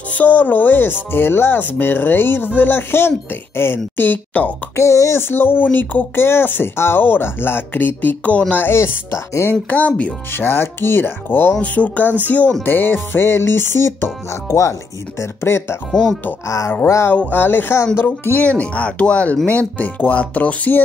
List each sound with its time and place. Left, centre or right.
0.1 s speech: left
4.7 s speech: left
5.3 s speech: left
6.1 s speech: left
8.6 s music: left
9.7 s speech: left
10.3 s speech: left
11.6 s speech: left
12.6 s music: left
15.9 s speech: centre
16.4 s speech: left
16.8 s speech: left
17.3 s speech: left
18.4 s speech: left